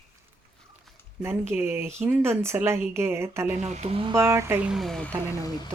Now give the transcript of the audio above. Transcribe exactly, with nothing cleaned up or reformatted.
ನನಗೆ ಹಿಂದೊಂದು ಸಲ ಹೀಗೆ ತಲೆನೋವು, ತುಂಬ ಟೈಮು ತಲೆನೋವಿತ್ತು.